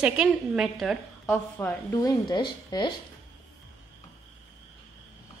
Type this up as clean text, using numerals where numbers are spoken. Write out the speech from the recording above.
Second method of doing this is